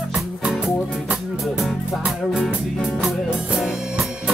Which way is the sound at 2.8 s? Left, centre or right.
Centre.